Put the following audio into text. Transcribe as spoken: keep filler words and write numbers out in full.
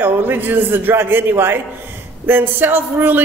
Religion's the drug anyway. Then self-rule.